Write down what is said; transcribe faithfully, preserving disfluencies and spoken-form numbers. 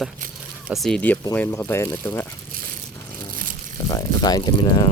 Kasi di po ngayon, mga kabayan, ito nga. Ah, kakain, kakain kami ng